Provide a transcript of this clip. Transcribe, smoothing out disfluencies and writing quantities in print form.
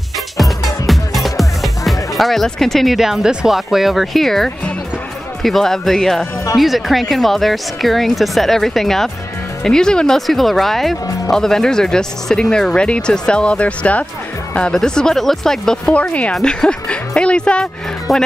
All right, let's continue down this walkway over here. People have the music cranking while they're scurrying to set everything up. And usually when most people arrive, all the vendors are just sitting there ready to sell all their stuff. But this is what it looks like beforehand. Hey, Lisa. When